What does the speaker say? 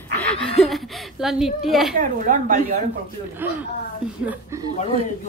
လီၤနံၤတံၢ်,